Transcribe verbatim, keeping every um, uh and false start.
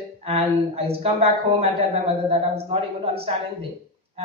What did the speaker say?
And I used to come back home and tell my mother that I was not able to understand anything.